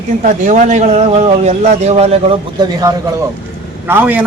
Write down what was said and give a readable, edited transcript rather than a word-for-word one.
ಇಂಥ ದೇವಾಲಯಗಳು, ಅವೆಲ್ಲ ದೇವಾಲಯಗಳು ಬುದ್ಧ ವಿಹಾರಗಳು ಅವು. ನಾವು.